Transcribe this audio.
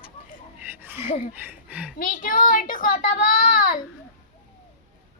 মিঠু, একটু কথা বল।